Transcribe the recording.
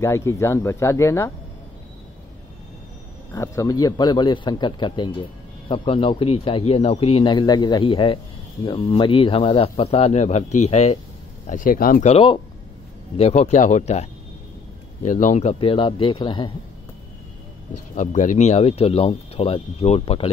गाय की जान बचा देना। आप समझिए बड़े बड़े संकट कटेंगे। सबको नौकरी चाहिए, नौकरी नहीं लग रही है, मरीज हमारा अस्पताल में भर्ती है, ऐसे काम करो, देखो क्या होता है। ये लौंग का पेड़ आप देख रहे हैं, अब गर्मी आवे तो लौंग थोड़ा जोर पकड़े।